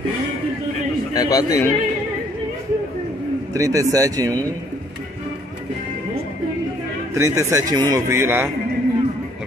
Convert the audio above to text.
É 4 em 1. 37 em 1. 37 em 1 eu vi lá.